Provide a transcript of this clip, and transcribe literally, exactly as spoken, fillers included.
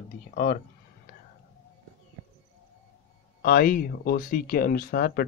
दी। और आई ओ सी के अनुसार।